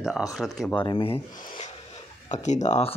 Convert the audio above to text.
आखिरत के बारे में है। अकीदा।